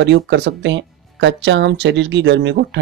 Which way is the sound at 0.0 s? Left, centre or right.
Right.